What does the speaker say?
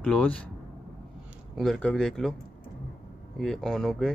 Close. उधर का भी देख लो, ये ऑन हो गए।